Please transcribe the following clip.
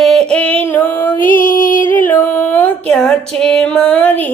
એનો વીરલો, ક્યાં છે મારી?